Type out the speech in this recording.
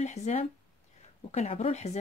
الحزام وكنعبروا الحزام.